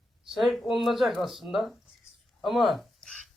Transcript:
Sevk olunacak aslında. Ama.